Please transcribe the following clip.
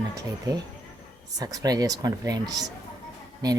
నచ్చినట్లయితే సబ్స్క్రైబ్ చేసుకోండి ఫ్రెండ్స్. నేను.